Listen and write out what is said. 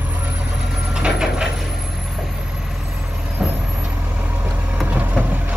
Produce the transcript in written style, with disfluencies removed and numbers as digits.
(no speech)